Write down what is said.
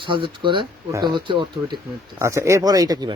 Suggest করে ওটা হচ্ছে অর্থোপেডিক ম্যাট্রেস। আচ্ছা, এরপরে এইটা কি?